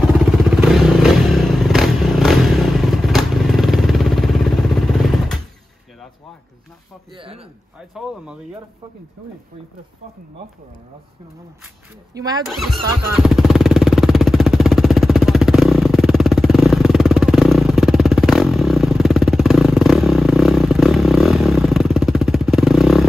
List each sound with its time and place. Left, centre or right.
0.0 s motorcycle: centre
7.2 s a sound: right
12.1 s speech: centre
12.4 s music: centre